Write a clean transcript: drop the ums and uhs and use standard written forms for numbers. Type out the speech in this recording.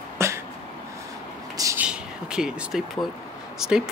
Okay, stay put. Stay.